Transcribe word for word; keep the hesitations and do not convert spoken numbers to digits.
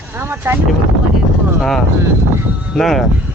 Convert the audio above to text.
ஆமாம், தண்ணி. ஆ, இந்தாங்க.